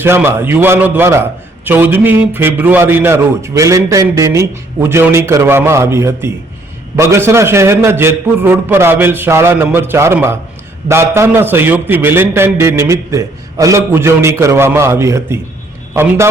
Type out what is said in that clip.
દિશામાં યુવાનો દ્વારા 14મી ફેબ્રુઆરીના રોજ વેલેન્ટાઇન ડેની ઉજવણી કરવામાં આવી હતી. બગસરા શહેરના જેતપુર રોડ પર આવેલ શાળા નંબર 4માં દાતાના સહયોગથી વેલેન્ટાઇન ડે નિમિત્તે અલગ ઉજવણી કરવામાં આવી હતી. અમદાવાદ.